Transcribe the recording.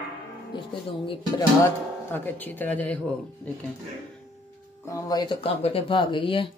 इस पे दूंगी परात ताकि अच्छी तरह जाए हो। देखें, काम वाली तो काम करके भाग गई है।